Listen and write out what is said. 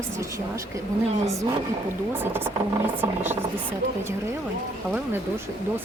Ці чашки, вони внизу і по досить скромній ціні 65 гривень, але вони досить.